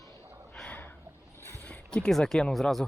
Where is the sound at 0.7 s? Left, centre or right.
Left.